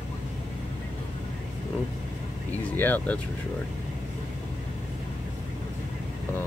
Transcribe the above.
Easy out, that's for sure.